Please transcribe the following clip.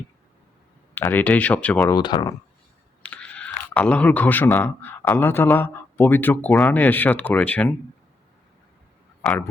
আর এটাই সবচেয়ে বড় উদাহরণ। আল্লাহর ঘোষণা, আল্লাহ তাআলা পবিত্র কোরআনে এরশাদ করেছেন, আর।